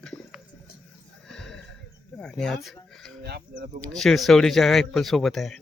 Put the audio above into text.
आणि आज शिरसवडीच्या रायफल सोबत आहे.